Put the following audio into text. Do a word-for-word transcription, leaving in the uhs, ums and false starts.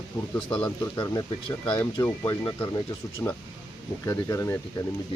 तात्पुरतं स्थलांतर करण्यापेक्षा कायमच्या उपाययोजना करण्याच्या सूचना मुख्याधिकाऱ्यांना या ठिकाणी मी.